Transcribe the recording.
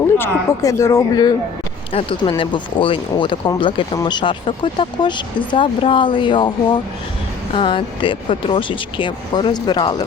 Поличку поки дороблюю. А тут в мене був олень у такому блакитному шарфику, також забрали його, потрошечки порозбирали.